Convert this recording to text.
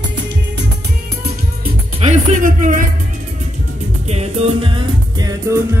Are you sing with me, right? कह दो ना, कह दो ना।